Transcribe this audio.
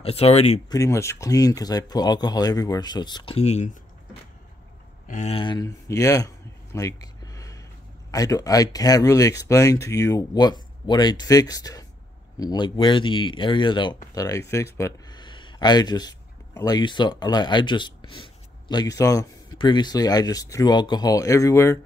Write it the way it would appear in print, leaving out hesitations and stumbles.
It's already pretty much clean because I put alcohol everywhere, so it's clean. And yeah, like I can't really explain to you what I fixed, like where the area that I fixed, but I just, like you saw, like you saw previously, I just threw alcohol everywhere.